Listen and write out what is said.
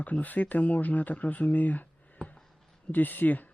Носити можна, я так розумію. DC.